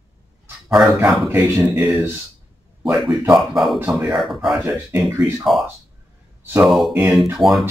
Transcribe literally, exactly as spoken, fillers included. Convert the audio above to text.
Part of the complication is, like we've talked about with some of the ARPA projects, increased costs. So in twenty.